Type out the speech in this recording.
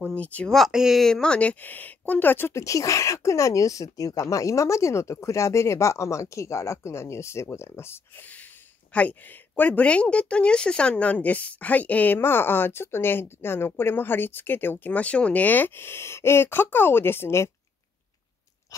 こんにちは。まあね、今度はちょっと気が楽なニュースっていうか、まあ今までのと比べれば、まあ気が楽なニュースでございます。はい。これ、ブレインデッドニュースさんなんです。はい。まあ、ちょっとね、これも貼り付けておきましょうね。カカオですね。